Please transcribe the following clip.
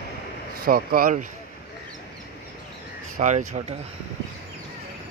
সকাল 6:30।